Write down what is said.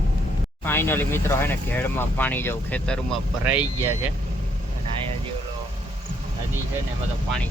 Finally મિત્રો, હે ને ઘેડમાં પાણી જવું ખેતરમાં ભરાઈ ગયા છે અને અહીંયા જે ઓલો નદી છે ને એમાં તો પાણી.